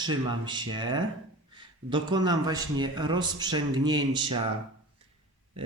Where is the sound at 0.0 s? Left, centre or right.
Centre.